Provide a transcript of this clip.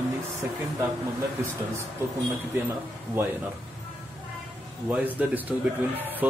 आणि second डार्कमधला distance तो पुन्हा किती येणार? वाय येणार. Y is the distance between first.